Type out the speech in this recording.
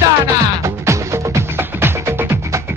Dana.